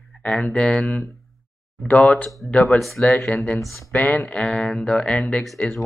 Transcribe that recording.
and then dot double slash and then span, and the index is